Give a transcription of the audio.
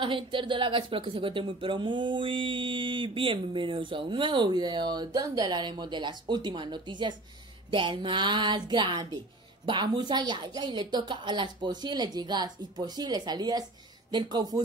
Gente de la espero que se encuentren muy pero muy bien. Bienvenidos a un nuevo video donde hablaremos de las últimas noticias del más grande. Vamos allá, ya y le toca a las posibles llegadas y posibles salidas del conjunto.